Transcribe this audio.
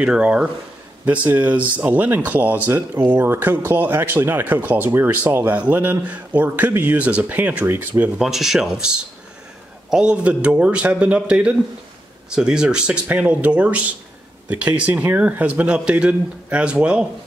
Are. This is a linen closet or a coat closet, actually not a coat closet, we already saw that, linen, or it could be used as a pantry because we have a bunch of shelves. All of the doors have been updated. So these are 6-panel doors. The casing here has been updated as well.